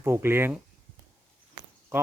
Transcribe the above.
ปลูกเลี้ยง